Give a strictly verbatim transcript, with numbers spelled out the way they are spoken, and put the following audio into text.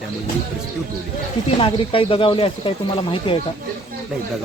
त्यामुळे ही परिस्थिती उद्भवली. किती नागरिक काही दगावले अशी काही तुम्हाला माहिती आहे का? नाही.